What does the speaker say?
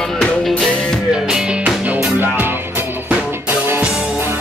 Unloaded, no lock on the front door.